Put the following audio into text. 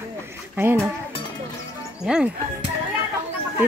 Ayan, oh. Ayan.